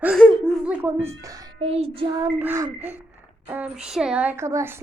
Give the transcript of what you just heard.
Hızlı konuş. Heyecandan. Şey arkadaşlar.